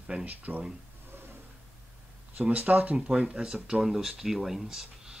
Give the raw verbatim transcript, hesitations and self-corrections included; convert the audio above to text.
Finished drawing. So my starting point is I've drawn those three lines.